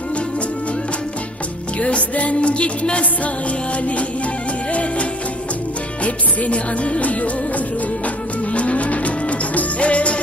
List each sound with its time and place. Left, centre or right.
1.8 s music: left
6.0 s music: left